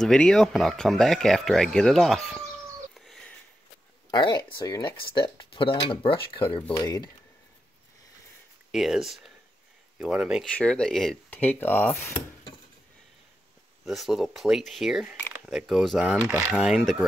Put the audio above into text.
The video, and I'll come back after I get it off. Alright, so your next step to put on the Brushcutter blade is you want to make sure that you take off this little plate here that goes on behind the